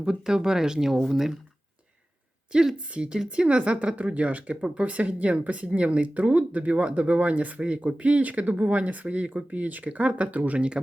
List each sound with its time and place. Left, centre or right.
0.0 s speech: centre
2.7 s a woman's voice: right